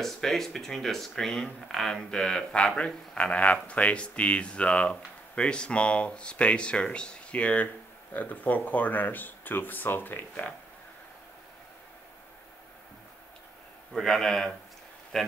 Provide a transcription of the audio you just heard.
Space between the screen and the fabric, and I have placed these very small spacers here at the four corners to facilitate that. We're gonna then